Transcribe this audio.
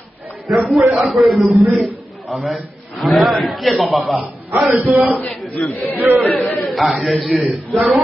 Amen. Qui est ton papa? Dieu. Ah, il est Dieu.